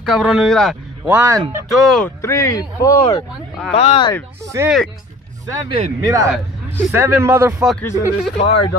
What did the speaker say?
Cabrón, mira. 1, 2, 3, 4, 5, 6, 7. Mira, 7 motherfuckers in this car, dog.